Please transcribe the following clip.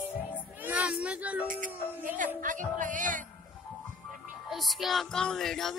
मैं चलूँ। इसके का वीडियो।